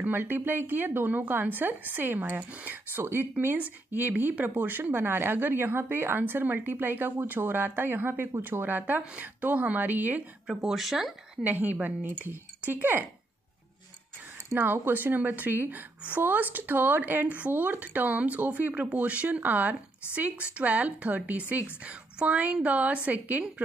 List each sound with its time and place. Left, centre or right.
0.0 s speech: right
10.4 s speech: centre
11.6 s speech: right
14.5 s speech: right